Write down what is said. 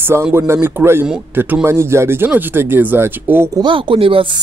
Sango Nami Crime tetumanyi gyali. Kino kitegeeza ki? Okubaako ne.